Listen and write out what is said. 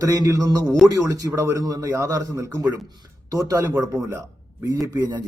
ഉത്തരേന്ത്യയിൽ നിന്ന് ഓടി ഒളിച്ച് ഇവിടെ വരുന്നു എന്ന യാഥാർത്ഥ്യം നിൽക്കുമ്പോഴും തോറ്റാലും കുഴപ്പമില്ല, BJPയെ ഞാൻ.